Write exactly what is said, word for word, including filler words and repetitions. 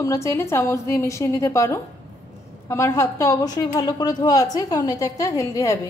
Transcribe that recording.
তোমরা চাইলে চামচ দিয়ে মিশিয়ে নিতে পারো। আমার হাতটা অবশ্যই ভালো করে ধোয়া আছে, কারণ এটা একটা হেলদি হ্যাবিট।